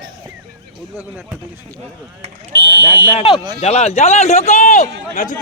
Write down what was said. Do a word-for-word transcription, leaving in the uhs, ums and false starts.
Back back, Jalal Jalal ঢোকো।